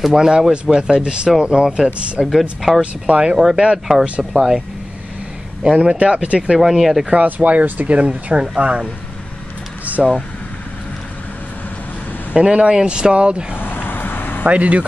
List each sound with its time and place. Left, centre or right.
0.0 s speech: centre
2.2 s speech: centre
2.8 s speech: right
3.7 s speech: centre
5.6 s speech: right
6.5 s speech: centre
7.2 s speech: right
9.9 s speech: right
12.4 s speech: right
13.6 s vehicle: left
14.4 s speech: right